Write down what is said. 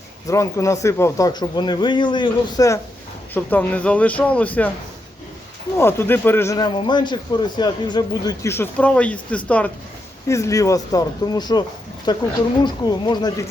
Зранку насипав так, щоб вони виїли його все, щоб там не залишалося. Ну, а туди переженемо менших поросят і вже будуть ті, що справа їсти старт, і зліва старт. Тому що таку кормушку можна тільки.